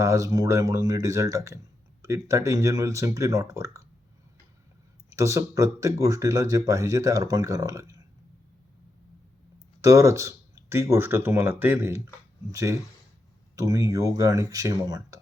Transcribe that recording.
आज मूड आहे म्हणून मी डिझेल टाकेन, that engine will simply not work. तसं प्रत्येक गोष्टीला जे पाहिजे ते अर्पण करावं लागेल, तरच ती गोष्ट तुम्हाला ते देईल जे तुम्ही योग आणि क्षेम म्हणता.